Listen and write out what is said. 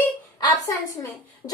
Absence में।